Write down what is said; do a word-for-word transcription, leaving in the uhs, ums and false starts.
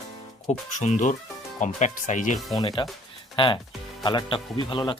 খুব সুন্দর কম্প্যাক্ট সাইজের ফোন এটা। হ্যাঁ, কালারটা খুবই ভালো লাগছে।